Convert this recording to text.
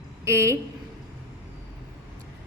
8.